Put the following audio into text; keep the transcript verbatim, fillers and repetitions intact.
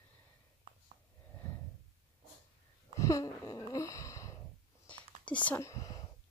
Hmm. This one.